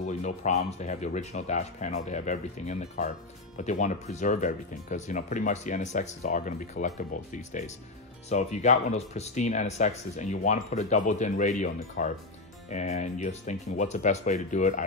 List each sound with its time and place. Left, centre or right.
0.0 s speech: left